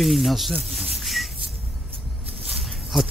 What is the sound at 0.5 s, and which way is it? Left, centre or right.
Speech, right.